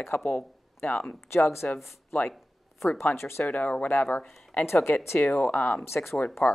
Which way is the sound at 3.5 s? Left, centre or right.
Left.